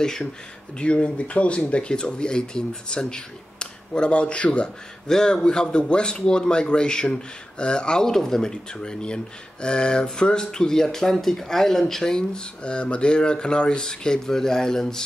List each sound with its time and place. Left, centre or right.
0.0 s speech: centre
0.7 s speech: left